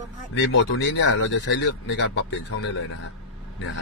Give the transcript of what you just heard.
รีโมทตัวนี้เนี่ยเราจะใช้เลือกในการปรับเปลี่ยนช่องได้เลยนะฮะเนี่ยฮะ